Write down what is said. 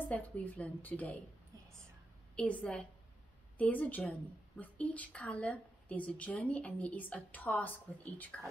That we've learned today is that there's a journey with each color, there's a journey and there is a task with each color.